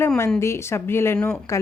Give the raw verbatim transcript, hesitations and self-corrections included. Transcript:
మంది సభ్యులను.